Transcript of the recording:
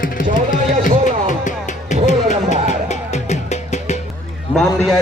14 या 16, 16 नंबर। मामलिया।